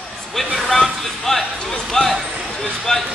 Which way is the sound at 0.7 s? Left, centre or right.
Centre.